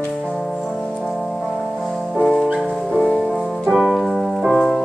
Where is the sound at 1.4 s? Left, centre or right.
Centre.